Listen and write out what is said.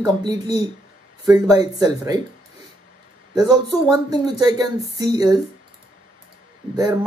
Completely filled by itself, right? There's also one thing which I can see is there